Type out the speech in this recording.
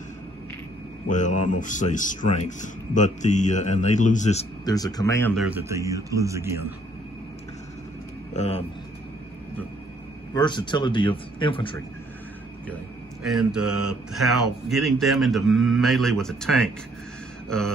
Well, I don't know if to say strength, but and they lose this. There's a command there that they lose again. The versatility of infantry, okay, and how getting them into melee with a tank.